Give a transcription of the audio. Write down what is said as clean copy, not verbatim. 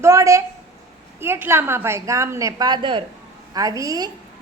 દોડે. એટલામાં ભાઈ ગામને પાદર આવી.